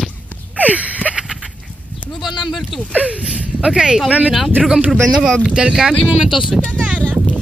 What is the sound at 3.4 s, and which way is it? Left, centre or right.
Speech, right.